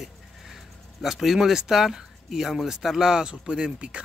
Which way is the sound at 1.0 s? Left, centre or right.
Centre.